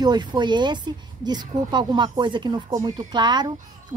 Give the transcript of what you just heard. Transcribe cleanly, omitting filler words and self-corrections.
Hoje foi esse. Desculpa alguma coisa que não ficou muito claro.